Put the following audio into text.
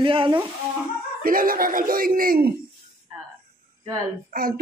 Ano? Pila na ka katuig, Ning? 12.